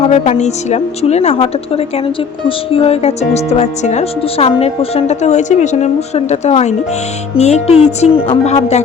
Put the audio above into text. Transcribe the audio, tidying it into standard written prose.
ভাবে বানিয়েছিলাম। চুলে না হঠাৎ করে কেন যে খুশকি হয়ে গেছে বুঝতে পারছি না। শুধু সামনের পোর্শনটাতে হয়েছে, পেছনের পোর্শনটাতে হয়নি। নিয়ে একটু ইচিং ভাব।